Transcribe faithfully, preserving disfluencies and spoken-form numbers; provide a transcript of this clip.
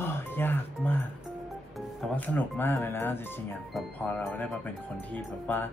ยากมาก แต่ว่าสนุกมากเลยนะจริงๆอ่ะแบบพอเราได้มาเป็นคนที่แบบว่า